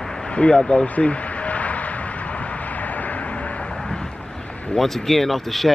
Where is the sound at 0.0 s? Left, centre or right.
Centre.